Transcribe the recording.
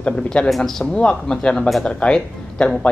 Kita berbicara dengan semua kementerian lembaga terkait dalam upaya.